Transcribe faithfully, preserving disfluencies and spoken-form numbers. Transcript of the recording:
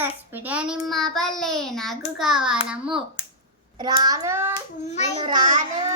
పసిపిట నిమ్మ పల్లె నాకు కావాలమ్మో. రాను, నేను రాను.